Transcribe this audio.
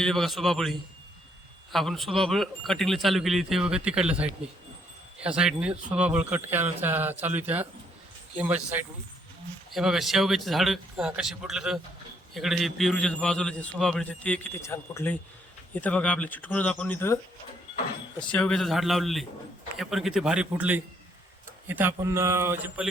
हे बघा सुबाबळी, आपण सुबाबळ कटिंगला चालू केली. ते बघा तिकडल्या साईडने, ह्या साईडने सुबाबळ कट करायला चालू आहे त्या लिंबाच्या साईडने. हे बघा शेवग्याचे झाडं कसे फुटले. तर इकडे हे पेरूच्या बाजूला जे सुबाबळीचे ते किती छान फुटले. इथं बघा आपल्या चिटकूनच आपण इथं शेवग्याचं झाड लावलेलं आहे, हे पण किती भारी फुटले. इथं आपण जे पली.